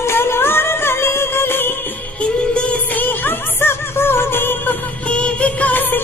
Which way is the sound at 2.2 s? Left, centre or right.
Centre.